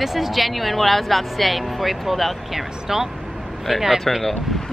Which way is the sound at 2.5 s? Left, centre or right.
Centre.